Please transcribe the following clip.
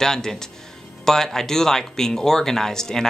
Redundant. But I do like being organized, and